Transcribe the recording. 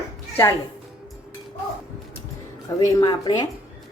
ચાલે. હવે એમાં આપણે